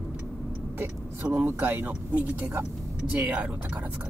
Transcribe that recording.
で、その向かいの右手が JR 宝塚。